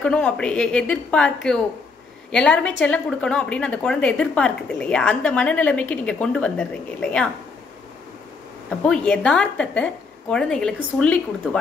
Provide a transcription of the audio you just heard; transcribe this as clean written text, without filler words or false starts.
அப்படி எதிர்பார்க்க, எல்லாருமே செல்லம் கொடுக்கணும் அப்படின்னு அந்த குழந்தை எதிர்பார்க்குது இல்லையா? அந்த மனநிலைமைக்கு நீங்கள் கொண்டு வந்துடுறீங்க இல்லையா? அப்போது யதார்த்தத்தை குழந்தைங்களுக்கு சொல்லி கொடுத்து.